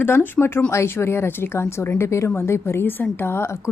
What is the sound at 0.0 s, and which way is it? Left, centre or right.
A woman's voice, left.